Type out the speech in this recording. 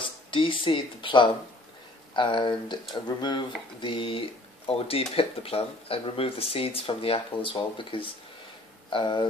Deseed the plum and remove the, or de-pit the plum and remove the seeds from the apple as well, because